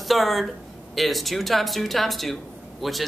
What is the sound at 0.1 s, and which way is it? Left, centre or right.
Speech, centre.